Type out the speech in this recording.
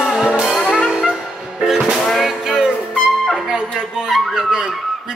Thank you. And now we are going.